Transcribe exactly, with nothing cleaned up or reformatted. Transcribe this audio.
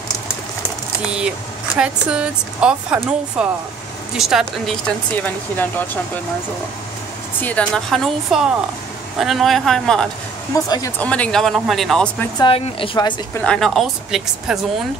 Die Pretzels of Hannover. Die Stadt, in die ich dann ziehe, wenn ich wieder in Deutschland bin. Also ich ziehe dann nach Hannover, meine neue Heimat. Ich muss euch jetzt unbedingt aber nochmal den Ausblick zeigen. Ich weiß, ich bin eine Ausblicksperson.